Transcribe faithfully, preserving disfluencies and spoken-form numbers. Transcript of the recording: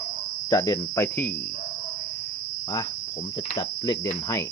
จะเด่นไปที่ มาผมจะจัดเลขเด่นให้